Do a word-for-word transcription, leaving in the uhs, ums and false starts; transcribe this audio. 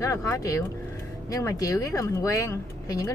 Rất là khó chịu. Nhưng mà chịu riết là mình quen. Thì những cái.